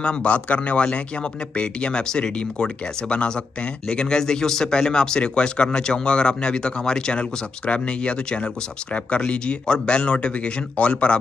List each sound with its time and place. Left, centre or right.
0.0 s speech: left